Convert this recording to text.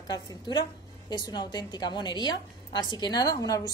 Marcar cintura, es una auténtica monería. Así que nada, una blusa.